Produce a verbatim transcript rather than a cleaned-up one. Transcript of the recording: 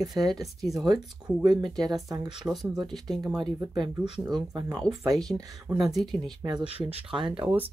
Gefällt, ist diese Holzkugel, mit der das dann geschlossen wird. Ich denke mal, die wird beim Duschen irgendwann mal aufweichen und dann sieht die nicht mehr so schön strahlend aus.